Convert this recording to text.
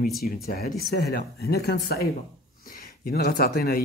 Primitive نتاع هادي ساهله، هنا كانت صعيبة. إذا غتعطينا.